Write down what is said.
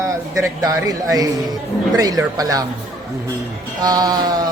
Direk Daryl ay trailer pa lang.